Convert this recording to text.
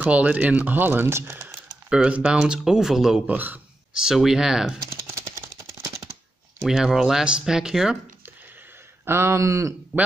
Call it in Holland, Earthbound Overloper. So we have our last pack here. Well,